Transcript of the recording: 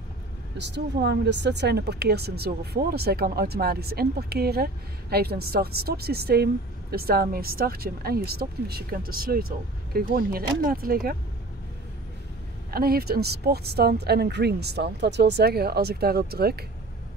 De stoelverwarming, dus dit zijn de parkeersensoren voor, dus hij kan automatisch inparkeren. Hij heeft een start-stop systeem, dus daarmee start je hem en je stopt hem, dus je kunt de sleutel kun je gewoon hierin laten liggen. En hij heeft een sportstand en een greenstand. Dat wil zeggen, als ik daarop druk,